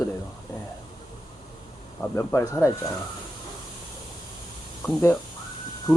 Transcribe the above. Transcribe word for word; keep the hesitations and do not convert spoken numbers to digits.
그래요. 예. 아, 면발이 살아있잖아. 근데.